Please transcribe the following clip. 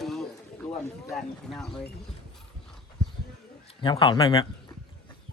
ร่วมกันพี่น้องเอ้ย ยำข้าวไหมแม่